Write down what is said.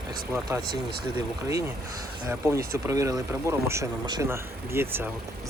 Експлуатаційні сліди в Україні. Повністю провірили прибором машину. Машина б'ється от.